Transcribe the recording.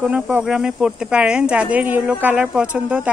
কোনো প্রোগ্রামে পরতে পারেন। যাদের ইয়েলো কালার পছন্দ।